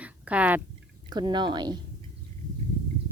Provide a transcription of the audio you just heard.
ขาดคนน้อย